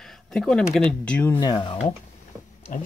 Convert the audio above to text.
I think what I'm going to do now, I